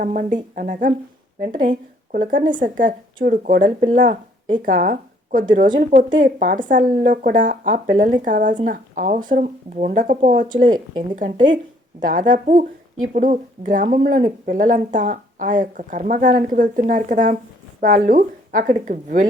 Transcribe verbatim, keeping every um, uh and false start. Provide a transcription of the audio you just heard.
నమ్మండి అనగా వెంటనే కులకర్ణి సర్కార్, చూడు కోడలి పిల్ల, ఇక కొద్ది రోజులు పోతే పాఠశాలల్లో కూడా ఆ పిల్లల్ని కలవాల్సిన అవసరం ఉండకపోవచ్చులే. ఎందుకంటే దాదాపు ఇప్పుడు గ్రామంలోని పిల్లలంతా ఆ యొక్క కర్మాగారానికి వెళ్తున్నారు కదా, వాళ్ళు అక్కడికి వెళ్ళి.